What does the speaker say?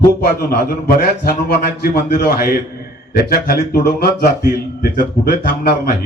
खूप अजून अजून बऱ्याच हनुमानाची मंदिरं आहेत, त्याच्या खाली तुडवूनच जातील, त्याच्यात कुठे थांबणार नाही.